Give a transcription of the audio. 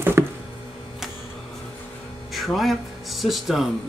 Triumph Systems.